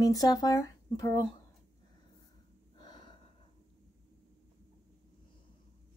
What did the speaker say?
Mean sapphire and pearl.